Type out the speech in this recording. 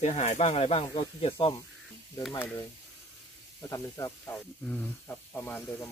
เสียหายบ้างอะไรบ้างก็ขี้เกียจซ่อมเดินใหม่เลย ก็ทำเป็นเสา ครับประมาณโดยประมาณ